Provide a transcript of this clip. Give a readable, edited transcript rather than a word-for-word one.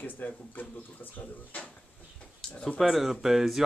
Chestia aia cu pierdutul cascadelor. Super, pe ziua.